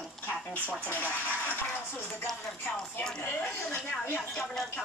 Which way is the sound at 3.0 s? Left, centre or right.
Centre.